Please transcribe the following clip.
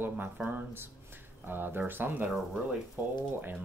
Of my ferns. There are some that are really full and